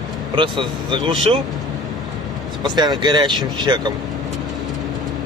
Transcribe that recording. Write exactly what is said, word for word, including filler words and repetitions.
Просто заглушил с постоянно горящим чеком.